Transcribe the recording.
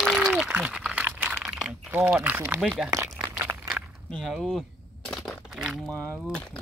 នេះ My God នេះ so big អានេះហើយអើយអូយម៉ាអើយ។